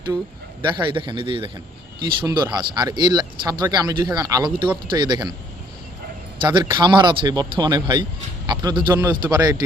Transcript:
একটু দেখাই, দেখেন এই যে দেখেন কি সুন্দর হাঁস। আর এই ছাদটাকে আমি যদি এখন আলোকিত করতে চাই, দেখেন যাদের খামার আছে বর্তমানে ভাই, আপনাদের জন্য হতে পারে এটি।